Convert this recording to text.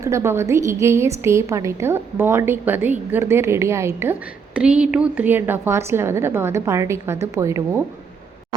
நம்ம வந்து இங்கேயே ஸ்டே பண்ணிவிட்டு மார்னிங் வந்து இங்கேருந்தே ரெடி ஆகிட்டு 3 to 3.5 ஹவர்ஸில் வந்து நம்ம வந்து பழனிக்கு வந்து போயிடுவோம்.